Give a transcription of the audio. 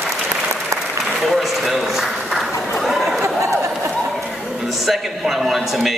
Forest Hills. And the second point I wanted to make.